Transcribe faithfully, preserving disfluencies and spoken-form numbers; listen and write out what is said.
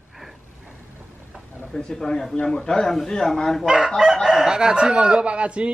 Kalau prinsip orang yang punya modal ya mesti ya main kualitas. Pak Kaji, monggo Pak Kaji.